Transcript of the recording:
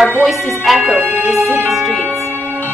Our voices echo through the city streets.